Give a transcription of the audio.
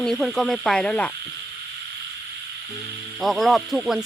นี้เพื่อนก็ไม่ไปแล้วล่ะ ออกรอบทุกวัน